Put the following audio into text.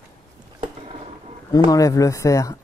On enlève le fer.